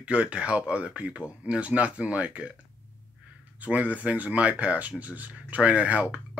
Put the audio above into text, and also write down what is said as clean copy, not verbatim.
Good to help other people, and there's nothing like it. It's one of the things in my passions is trying to help.